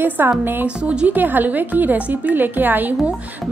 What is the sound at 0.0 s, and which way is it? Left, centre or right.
Speech, right.